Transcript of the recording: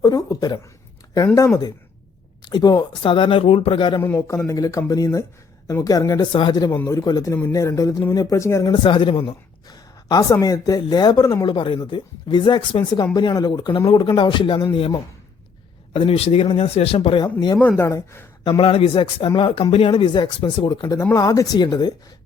ഒരു ഉത്തരം. രണ്ടാമത്, ഇപ്പോൾ സാധാരണ റൂൾ പ്രകാരം നമ്മൾ നോക്കുകയാണെന്നുണ്ടെങ്കിൽ കമ്പനിയിൽ നിന്ന് നമുക്ക് ഇറങ്ങേണ്ട സാഹചര്യം വന്നു. ഒരു കൊല്ലത്തിന് മുന്നേ, 2 കൊല്ലത്തിന് മുന്നേ എപ്പോഴെങ്കിലും ഇറങ്ങേണ്ട സാഹചര്യം വന്നു. ആ സമയത്ത് ലേബർ നമ്മൾ പറയുന്നത് വിസ എക്സ്പെൻസ് കമ്പനിയാണല്ലോ കൊടുക്കേണ്ടത്, നമ്മൾ കൊടുക്കേണ്ട ആവശ്യമില്ല എന്ന നിയമം. അതിന് വിശദീകരണം ഞാൻ ശേഷം പറയാം. നിയമം എന്താണ്? നമ്മളാണ് നമ്മളെ കമ്പനിയാണ് വിസ എക്സ്പെൻസ് കൊടുക്കേണ്ടത്. നമ്മൾ ആകെ ചെയ്യേണ്ടത്